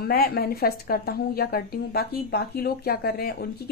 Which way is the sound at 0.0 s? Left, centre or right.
Left.